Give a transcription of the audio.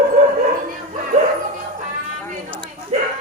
มีแนวฝาก มีแนวฝาก ได้หน่อไม้มาฝ